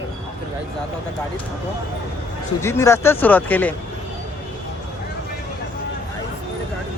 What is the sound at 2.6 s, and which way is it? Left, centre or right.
Speech, centre.